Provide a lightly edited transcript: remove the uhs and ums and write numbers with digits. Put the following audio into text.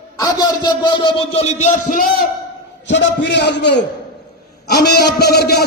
আগের যে গৌরব উজ্জ্বল ইতিহাস ছিল সেটা ফিরে আসবে। আমি আপনাদেরকে।